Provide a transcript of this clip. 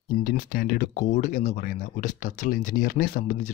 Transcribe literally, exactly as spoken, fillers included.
Indian standard code എന്ന് പറയുന്ന ഒരു സ്ട്രക്ചറൽ എഞ്ചിനീയറിനെ സംബന്ധിച്ചിടത്തോളം.